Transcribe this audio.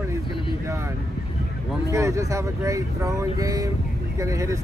And he's going to be done. He's going to just have a great throwing game. He's going to hit his